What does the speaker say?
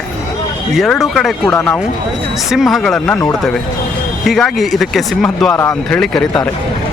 ಎರಡು ಕಡೆ ಕೂಡ ನಾವು ಸಿಂಹಗಳನ್ನು ನೋಡ್ತೇವೆ. ಹೀಗಾಗಿ ಇದಕ್ಕೆ ಸಿಂಹದ್ವಾರ ಅಂತ ಹೇಳಿ ಕರೀತಾರೆ.